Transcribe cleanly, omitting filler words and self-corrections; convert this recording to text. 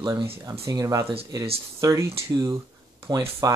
I'm thinking about this. It is 32.5